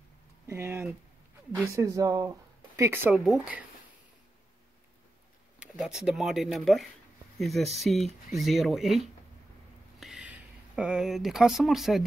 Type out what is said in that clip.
And this is a Pixelbook. That's the model number. Is a C0A. The customer said